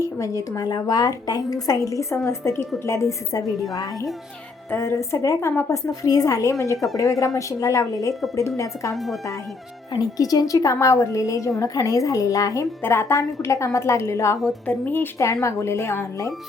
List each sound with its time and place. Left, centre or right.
0.0 s a woman's voice: left
4.7 s a woman's voice: left
12.8 s a woman's voice: left
14.4 s speech: centre
15.2 s a woman's voice: left